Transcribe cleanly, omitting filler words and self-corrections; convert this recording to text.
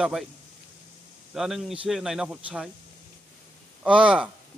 जाबाय। दा नों एसे नायना हरसाय।